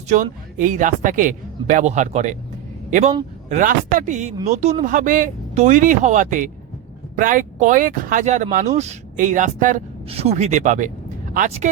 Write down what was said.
জন এই রাস্তাকে ব্যবহার করে এবং রাস্তাটি নতুনভাবে তৈরি হওয়াতে প্রায় কয়েক হাজার মানুষ এই রাস্তার সুবিধে পাবে। আজকে।